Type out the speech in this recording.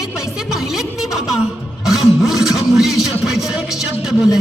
पैसे पाहिलेत मी बाबा. अगं मूर्ख मुलीचे पैसे. एक शब्द बोलायचा.